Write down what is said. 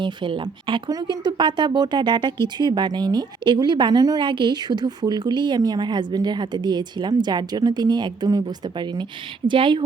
ফেললাম। এখনও কিন্তু পাতা, বোটা, ডাটা কিছুই বানাইনি। এগুলি বানানোর আগেই শুধু ফুলগুলিই আমি আমার হাজব্যান্ডের হাতে দিয়েছিলাম, যার জন্য তিনি একদমই বুঝতে পারেনি। যাই হোক।